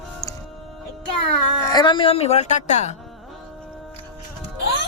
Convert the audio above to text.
A mummy, mummy ball tata.